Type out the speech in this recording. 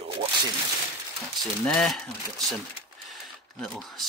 What's in there? We've got some little